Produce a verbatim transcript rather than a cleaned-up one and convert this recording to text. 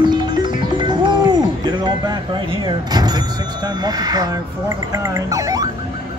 Woo! Get it all back right here. Big six-time multiplier, four of a kind.